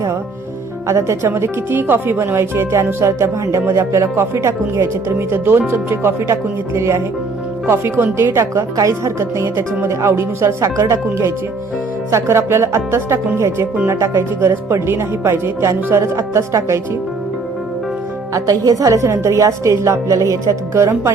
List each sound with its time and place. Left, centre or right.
0.9 s speech: right
8.7 s speech: right
18.3 s a woman's voice: right